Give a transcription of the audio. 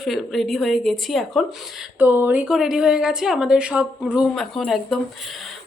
Ready হয়ে গেছি এখন। তো রিকো রেডি হয়ে গেছে, আমাদের সব রুম এখন একদম।